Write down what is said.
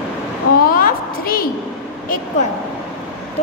Of 3 equal.